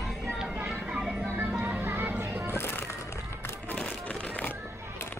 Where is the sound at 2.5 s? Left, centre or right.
Left.